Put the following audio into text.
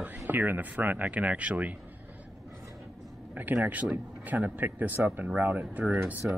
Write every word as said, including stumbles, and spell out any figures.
Here in the front, I can actually I can actually kind of pick this up and route it through. So.